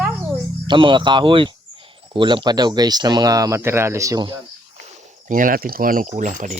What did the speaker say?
Kahoy. Ang mga kahoy. Kulang pa daw guys ng mga materyales yung. Tingnan natin kung anong kulang pa dito.